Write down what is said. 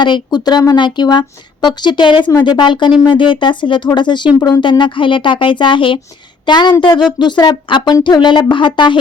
कुत्रा म्हणा किंवा पक्षी टेरेसमध्ये, बाल्कनीमध्ये येत असेल तर थोडंसं शिंपडून त्यांना खायला टाकायचं आहे. त्यानंतर जो दुसरा आपण ठेवलेला भात आहे.